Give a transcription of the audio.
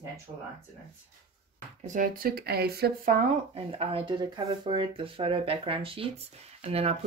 Natural light in it. So I took a flip file and I did a cover for it, the photo background sheets, and then I put